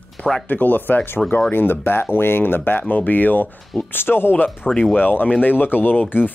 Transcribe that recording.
Practical effects regarding the Batwing and the Batmobile still hold up pretty well. I mean, they look a little goofy.